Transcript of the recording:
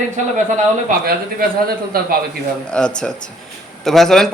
ইনশাল্লাহ বেচা না হলে পাবে, আর যদি বেচা যায় তাহলে তার পাবে কিভাবে? আচ্ছা আচ্ছা, তো ভাই চলেন।